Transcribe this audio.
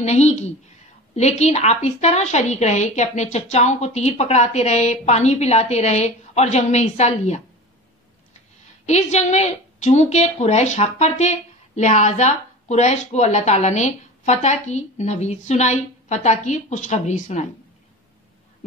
नहीं की, लेकिन आप इस तरह शरीक रहे कि अपने चचाओं को तीर पकड़ाते रहे, पानी पिलाते रहे और जंग में हिस्सा लिया। इस जंग में चूंकि कुरैश हक पर थे, लिहाजा कुरैश को अल्लाह ताला ने फतह की नवीद सुनाई, फतह की खुशखबरी सुनाई।